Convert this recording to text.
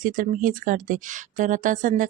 तर मी हीच काढते. तर आता संध्याकाळी.